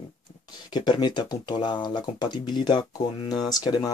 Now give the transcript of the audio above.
che permette appunto la compatibilità con schede madri.